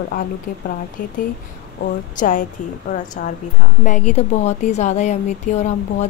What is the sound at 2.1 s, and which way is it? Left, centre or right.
Speech, left.